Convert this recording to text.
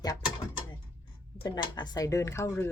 ยับไปก่อนเลยไม่เป็นไรค่ะ ใส่เดินเข้าเรือ